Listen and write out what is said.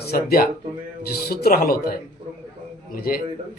सध्या जे सूत्र हलवत आहे म्हणजे.